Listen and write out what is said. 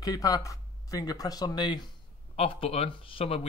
Keep our finger pressed on the off button. Some of